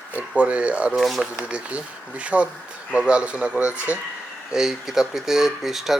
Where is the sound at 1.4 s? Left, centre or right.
Centre.